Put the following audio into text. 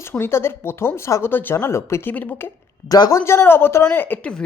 সুনিতাদের প্রথম স্বাগত জানালো পৃথিবীর বুকে। ড্রাগন যানের অবতরণের একটি।